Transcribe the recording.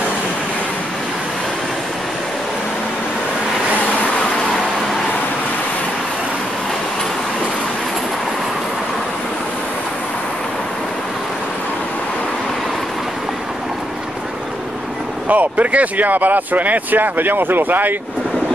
Oh, perché si chiama Palazzo Venezia? Vediamo se lo sai.